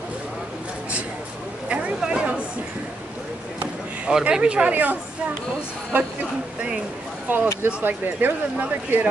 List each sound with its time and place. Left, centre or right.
1.7 s a sound: right
4.0 s speech: centre
5.9 s speech: right
7.3 s speech: right